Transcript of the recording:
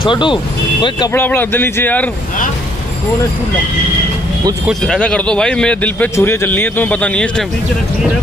छोटू कोई कपड़ा वपड़ा दे नीचे यार, कुछ कुछ ऐसा कर दो भाई, मेरे दिल पे छुरियां चल रही है, तुम्हें पता नहीं है इस टाइम।